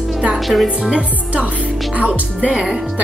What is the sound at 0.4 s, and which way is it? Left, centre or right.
Speech, centre.